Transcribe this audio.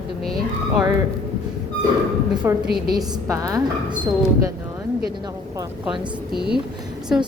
Dumi or before 3 days pa. So, ganon. Ganon ako consti. So,